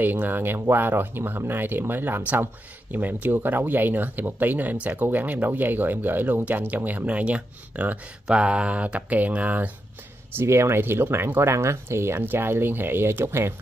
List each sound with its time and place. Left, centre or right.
0.0 s speech: right
10.3 s speech: right
11.5 s speech: right